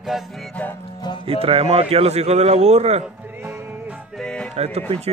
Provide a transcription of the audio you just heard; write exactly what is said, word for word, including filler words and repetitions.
Y traemos aquí a los hijos de la burra. A estos pinches.